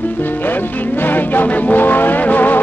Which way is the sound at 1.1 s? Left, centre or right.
Left.